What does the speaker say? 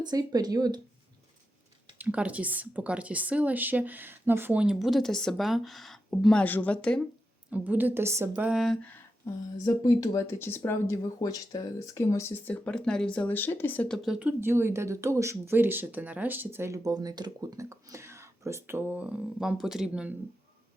Цей період по карті сила ще на фоні будете себе обмежувати, будете себе запитувати, чи справді ви хочете з кимось із цих партнерів залишитися. Тобто тут діло йде до того, щоб вирішити нарешті цей любовний трикутник. Просто вам потрібно.